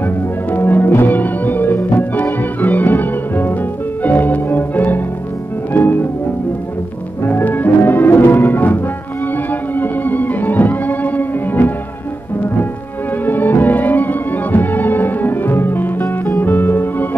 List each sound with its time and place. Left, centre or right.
0.0 s music: left
7.2 s music: left
13.2 s music: left